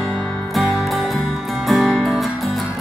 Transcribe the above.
(no speech)